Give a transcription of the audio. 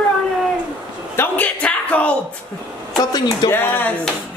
Don't get tackled! Something you don't want to do.